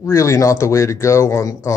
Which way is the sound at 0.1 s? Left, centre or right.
Left.